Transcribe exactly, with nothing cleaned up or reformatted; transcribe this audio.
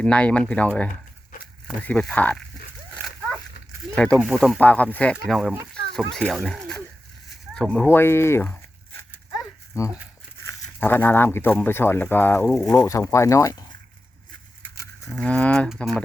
ในมันพี่น้องเอ้ย แล้วสิไปผาด ใส่ต้มปูต้มปลาความแซ่บพี่น้องเอ้ยสมเสียวเนี่ย สมห้วยอยู่ อืม พากันอาน้ำขี้ต้มไปช่อนแล้วก็ลูกโลกสองควายน้อย อ่าธรรม